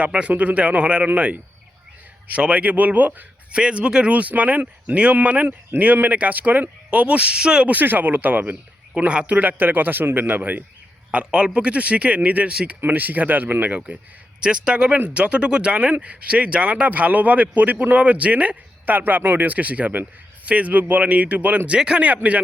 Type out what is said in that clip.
আপনার শুনতে শুনতে এখনও হয়রান নাই। সবাইকে বলবো, ফেসবুকের রুলস মানেন, নিয়ম মানেন, নিয়ম মেনে কাজ করেন, অবশ্যই অবশ্যই সফলতা পাবেন। কোনো হাতুড়ে ডাক্তারের কথা শুনবেন না ভাই। আর অল্প কিছু শিখে নিজের মানে শিখাতে আসবেন না কাউকে। চেষ্টা করবেন যতটুকু জানেন সেই জানাটা ভালোভাবে পরিপূর্ণভাবে জেনে তারপর আপনার অডিয়েন্সকে শিখাবেন। ফেসবুক বলেন, ইউটিউব বলেন, যেখানে আপনি যান।